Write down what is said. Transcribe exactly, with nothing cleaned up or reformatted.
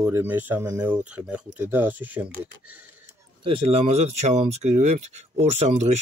მესამე, მეოთხე, მეხუთე და ასე შემდეგ. და ესე ლამაზად ჩავამწკრივებთ ორ-სამ დღეში.